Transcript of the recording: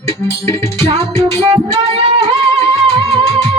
চাতক প্রায়।